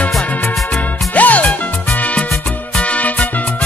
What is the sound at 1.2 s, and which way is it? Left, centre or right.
Music, left.